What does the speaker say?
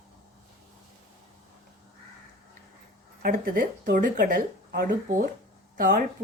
அடுத்தது தொடுகடல், அடுப்போர், தாழ்.